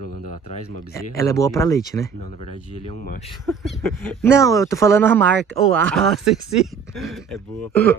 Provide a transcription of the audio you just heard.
Holanda lá atrás, uma bezerra. Ela é boa pra leite, né? Não, na verdade ele é um macho. Não, eu tô falando a marca. Ou a raça em si. É boa pra